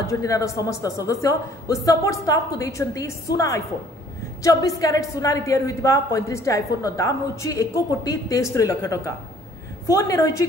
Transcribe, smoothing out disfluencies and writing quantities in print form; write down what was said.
ଆର୍ଜେଣ୍ଟିନାର ସମସ୍ତ ସଦସ୍ୟ ଓ ସପୋର୍ଟ ଷ୍ଟାଫ୍କୁ ଦେଇଛନ୍ତି ସୁନା ଆଇଫୋନ୍। 24 କ୍ୟାରେଟ୍ ସୁନାରେ ତିଆରି ହୋଇଥିବା 35ଟି ଆଇଫୋନ୍ର ଦାମ ହେଉଛି 1 କୋଟି 73 ଲକ୍ଷ ଟଙ୍କା। ଫୋନ୍ରେ ରହିଛି।